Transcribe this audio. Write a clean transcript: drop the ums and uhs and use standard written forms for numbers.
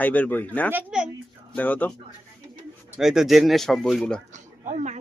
ফাইভের বই না? দেখবেন। দেখো তো, এই তো জেরিনের সব বইগুলো। ও মা।